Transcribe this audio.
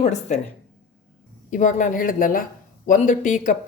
ಹೊಡೆಸ್ತೇನೆ. ಇವಾಗ ನಾನು ಹೇಳಿದ್ನಲ್ಲ, 1 ಟೀ ಕಪ್.